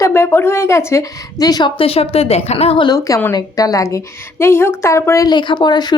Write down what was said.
ব্যাপার হয়ে গেছে যে সপ্তাহে সপ্তাহে দেখা না হলেও কেমন একটা লাগে। যাই হোক, তারপরে লেখাপড়া শুরু।